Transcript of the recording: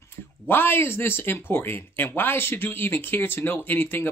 Why is this important? And why should you even care to know anything